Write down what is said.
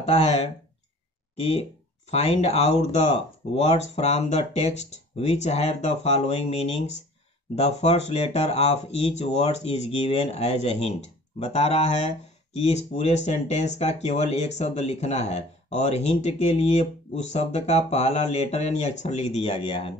आता है कि find out the words from the text which have the following meanings, the first letter of each words is given as a hint. बता रहा है कि इस पूरे सेंटेंस का केवल एक शब्द लिखना है और हिंट के लिए उस शब्द का पहला लेटर यानी अक्षर लिख दिया गया है।